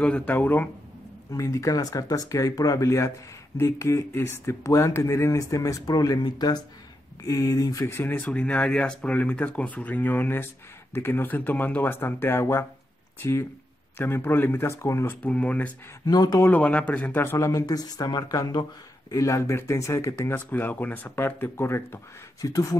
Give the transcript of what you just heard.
De Tauro, me indican las cartas que hay probabilidad de que puedan tener en este mes problemitas de infecciones urinarias, problemitas con sus riñones, de que no estén tomando bastante agua, ¿sí? También problemitas con los pulmones. No todo lo van a presentar, solamente se está marcando la advertencia de que tengas cuidado con esa parte, correcto. Si tú